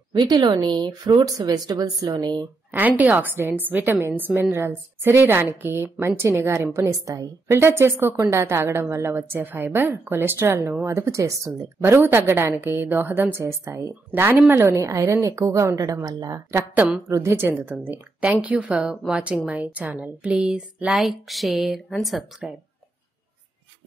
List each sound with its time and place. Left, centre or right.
0.1 s a woman's voice: right
1.2 s speech: right
3.0 s a woman's voice: right
6.8 s speech: right
7.5 s a woman's voice: right
11.8 s a woman's voice: right
17.1 s a woman's voice: right; by 21.0 s centre
21.0 s a woman's voice: centre